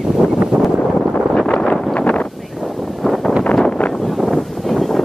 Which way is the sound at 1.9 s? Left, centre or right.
Left.